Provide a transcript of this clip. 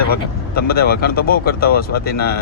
તમે બધા વખાણ તો બહુ કરતા હો સ્વાતિના.